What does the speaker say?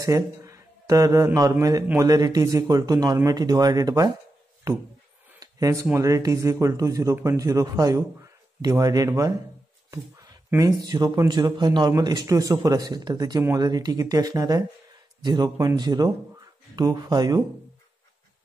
असेल तर normal molarity is equal to normality divided by 2. Hence molarity is equal to 0.05 divided by 2 means 0.05 normal H2SO4 असेल तर त्याची molarity किती असणार आहे? 0.025.